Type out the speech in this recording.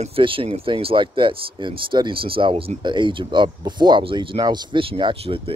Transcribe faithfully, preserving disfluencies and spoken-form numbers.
Fishing and things like that and studying since I was age of, uh, before I was age, and I was fishing actually at the